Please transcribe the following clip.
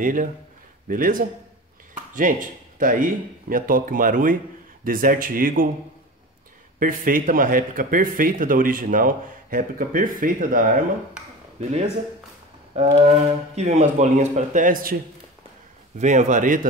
Beleza? Gente, tá aí minha Tokyo Marui Desert Eagle. Perfeita, uma réplica perfeita da original, réplica perfeita da arma, beleza? Aqui vem umas bolinhas para teste, vem a vareta.